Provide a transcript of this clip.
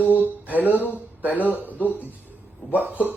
Taylor tu buat.